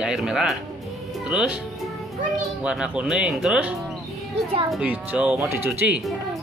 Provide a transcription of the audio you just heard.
Air merah. Terus? Kuning. Warna kuning. Terus? Hijau. Hijau. Mau dicuci?